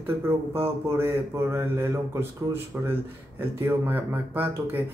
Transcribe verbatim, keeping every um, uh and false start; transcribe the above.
Estoy preocupado por, eh, por el, el Uncle Scrooge, por el, el tío McPato, que.